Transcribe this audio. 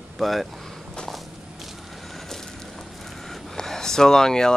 But so long, yellow.